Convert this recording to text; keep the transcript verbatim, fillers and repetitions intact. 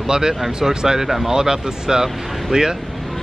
Love it. I'm so excited. I'm all about this stuff. Leah?